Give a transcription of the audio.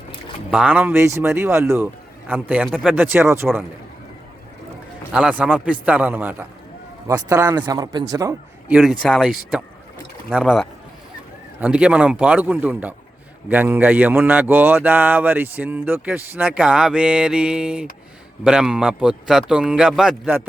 బాణం వేసి మరీ వాళ్ళు ఎంత పెద్ద చీర చూడండి, అలా సమర్పిస్తారన్నమాట. వస్త్రాన్ని సమర్పించడం ఈవిడికి చాలా ఇష్టం నర్మద. అందుకే మనం పాడుకుంటూ ఉంటాం, గంగ యమున గోదావరి సింధు కృష్ణ కావేరి బ్రహ్మపుత్ర తుంగభద్ర.